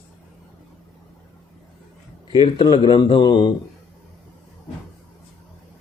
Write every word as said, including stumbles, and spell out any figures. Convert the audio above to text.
కీర్తనల గ్రంథం.